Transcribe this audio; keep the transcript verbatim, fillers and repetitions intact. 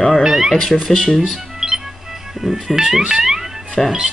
Are like extra fishes. Let me finish this fast.